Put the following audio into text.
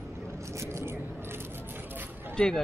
这个。